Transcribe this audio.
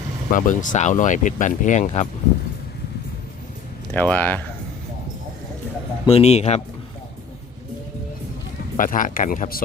มาเบิงสาวหน่อยเพชรบันแพงครับ แต่ว่า มือนี้ครับ ปะทะกันครับ